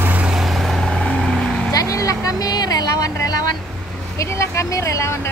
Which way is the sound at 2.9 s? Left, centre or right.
Left.